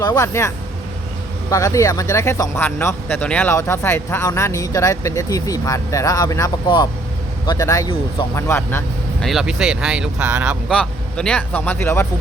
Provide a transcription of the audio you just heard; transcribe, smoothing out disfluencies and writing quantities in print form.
วัตต์เนี่ย ปกติอะมันจะได้แค่ 2,000 เนาะแต่ตัวเนี้ยเราถ้าใส่ถ้าเอาหน้านี้จะได้เป็น ST 4,000 แต่ถ้าเอาเป็นหน้าประกอบ ก็จะได้อยู่ 2,000 วัตต์นะ อันนี้เราพิเศษให้ลูกค้านะครับผมก็ตัวเนี้ย2,400 วัตต์ full.